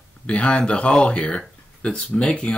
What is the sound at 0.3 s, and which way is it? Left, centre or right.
Speech, left.